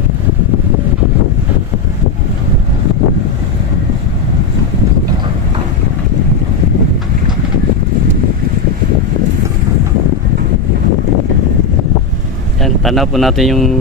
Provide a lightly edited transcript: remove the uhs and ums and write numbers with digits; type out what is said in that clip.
Yan, tanaw po natin yung